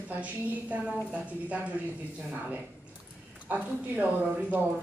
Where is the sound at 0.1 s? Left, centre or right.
Right.